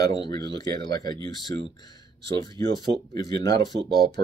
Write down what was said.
I don't really look at it like I used to. So if you're not a football